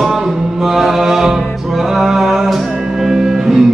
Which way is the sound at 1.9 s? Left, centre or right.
Centre.